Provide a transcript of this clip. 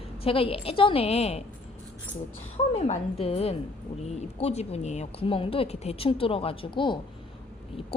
제가 예전에 그 처음에 만든 우리 잎꽂이분이에요. 구멍도 이렇게 대충 뚫어가지고.